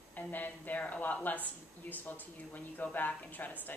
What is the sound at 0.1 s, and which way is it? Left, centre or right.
A woman's voice, left.